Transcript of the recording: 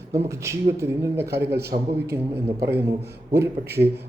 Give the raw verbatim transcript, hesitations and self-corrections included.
നമുക്ക് ജീവിതത്തിൽ ഇന്ന കാര്യങ്ങൾ സംഭവിക്കും എന്ന് പറയുന്നു. ഒരു പക്ഷേ.